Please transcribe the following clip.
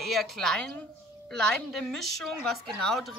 Eher klein bleibende Mischung, was genau drin.